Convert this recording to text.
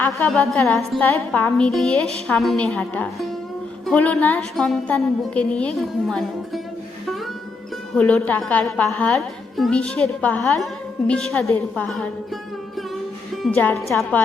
আঁকা বাঁকা রাস্তায় পা মিলিয়ে সামনে হাঁটা, হলো না সন্তান বুকে নিয়ে ঘুমানো। হলো টাকার পাহাড়, বিষের পাহাড়, বিষাদের পাহাড়, যার চাপা।